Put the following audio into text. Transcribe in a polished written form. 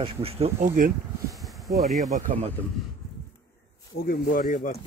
Açmıştı. O gün bu arıya bakamadım. O gün bu arıya.